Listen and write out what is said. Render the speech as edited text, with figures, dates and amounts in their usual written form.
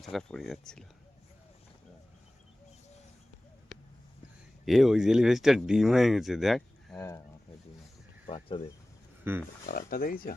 সেটা পড়ে যাচ্ছিল। এ ওই জেলিফিশটা ডিম হয়ে গেছে দেখ। হ্যাঁ, মাথায় ডিম আছে। বাচ্চাদের। কালারটা দেখেছো?